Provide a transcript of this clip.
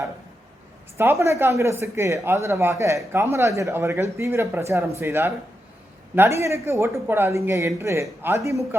ஸ்தாபன காங்கிரசுக்கு ஆதரவாக காமராஜர் அவர்கள் தீவிர பிரச்சாரம் செய்தார். நடிகருக்கு ஓட்டு போடாதீங்க என்று அதிமுக.